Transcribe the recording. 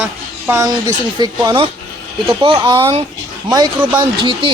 Pang disinfect po ano. Ito po ang Microban GT.